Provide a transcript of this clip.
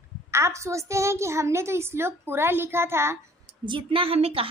आप सोचते हैं कि हमने तो श्लोक पूरा लिखा था जितना हमें कहा।